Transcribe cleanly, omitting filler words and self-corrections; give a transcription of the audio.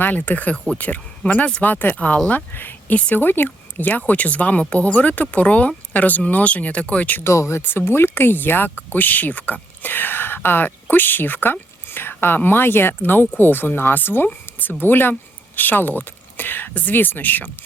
Каналі Тихий Хутір. Мене звати Алла, і сьогодні я хочу з вами поговорити про розмноження такої чудової цибульки, як кущівка. Кущівка має наукову назву цибуля шалот. Звісно, що